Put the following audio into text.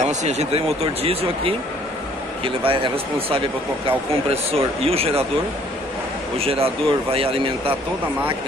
Então assim, a gente tem um motor diesel aqui, que ele é responsável por tocar o compressor e o gerador. O gerador vai alimentar toda a máquina.